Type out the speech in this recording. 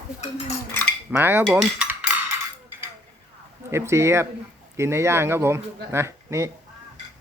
มาครับผม FC ครับ กินในย่างครับผมนะนี่